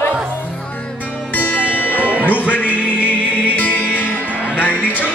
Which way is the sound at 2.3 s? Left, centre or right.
Left.